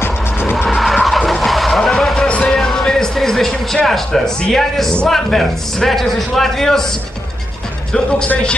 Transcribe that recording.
O dabar trasoje numeris 36, Janis Lambert, svečias iš Latvijos, 2000.